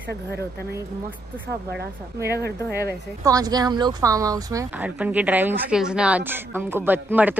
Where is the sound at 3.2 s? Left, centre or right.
Centre.